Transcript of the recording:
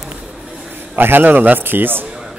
I handle the left keys.